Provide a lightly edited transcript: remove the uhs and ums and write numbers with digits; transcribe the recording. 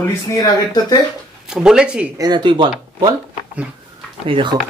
বলিস নি এর আগেরটাতে? বলেছি। এ না, তুই বল বল। এই দেখো।